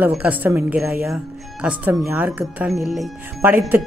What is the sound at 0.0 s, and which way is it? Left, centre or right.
Speech, centre.